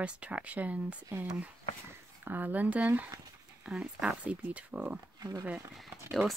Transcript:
Attractions in London, and it's absolutely beautiful. I love it. It also